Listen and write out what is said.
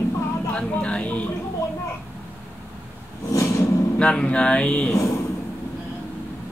นั่นไง นั่นไง